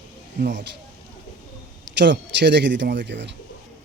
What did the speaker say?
নর। চলো ছেড়ে দেখে দিই তোমাদেরকে এবার।